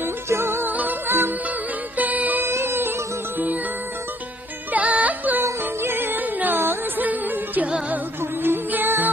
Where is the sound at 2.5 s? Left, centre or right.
Right.